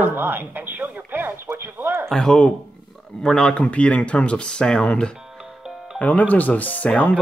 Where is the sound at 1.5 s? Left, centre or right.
Right.